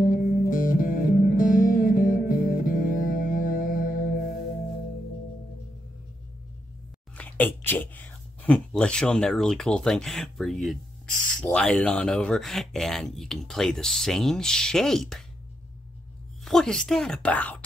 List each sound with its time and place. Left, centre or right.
0.0 s music: left
7.2 s speech: centre
16.4 s speech: centre